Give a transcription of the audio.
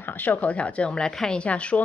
好，袖口挑针，我们来看一下说。